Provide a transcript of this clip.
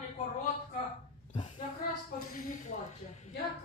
Не коротка. Якраз по длині плаття. Якраз.